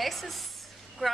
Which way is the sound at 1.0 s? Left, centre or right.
Centre.